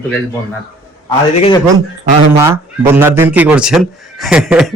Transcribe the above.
বন্যার। আর এদিকে দেখুন আমার মা বন্যার দিন কি করছেন।